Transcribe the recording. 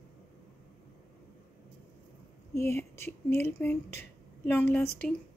ये है जी nail paint long lasting.